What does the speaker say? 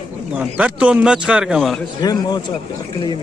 Mana 1 tonna chiqar ekan mana. Bemalol chiqadi. 40 kilo.